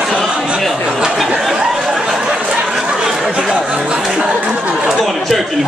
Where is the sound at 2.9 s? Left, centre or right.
Right.